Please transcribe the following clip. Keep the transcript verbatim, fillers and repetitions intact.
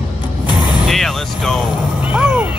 Yeah, let's go. Woo!